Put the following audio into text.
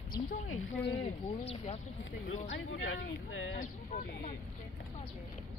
음성에 있대. 보이는지 하여튼 진짜 이거. 아니, 아직 있네. 꿀벌이.